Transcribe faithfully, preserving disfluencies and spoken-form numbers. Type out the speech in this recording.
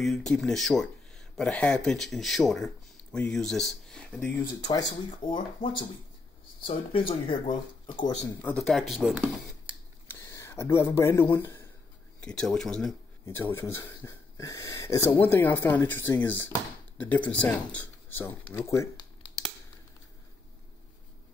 You're keeping this short, about a half inch and shorter when you use this. And you use it twice a week or once a week. So it depends on your hair growth, of course, and other factors, but I do have a brand new one. Can you tell which one's new? Can you tell which one's? And so one thing I found interesting is the different sounds. So real quick.